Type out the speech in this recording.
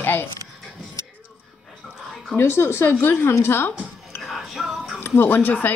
Ate. Yours looks so good, Hunter. What one's your favourite?